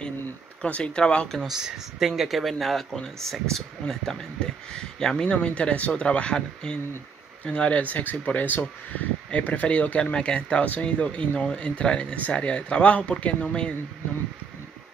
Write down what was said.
En conseguir trabajo que no tenga que ver nada con el sexo, honestamente. Y a mí no me interesó trabajar en el área del sexo y por eso he preferido quedarme acá en Estados Unidos y no entrar en esa área de trabajo porque no.